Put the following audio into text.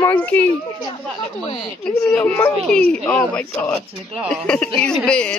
Monkey. Look at the little monkey. Oh my god. His beard.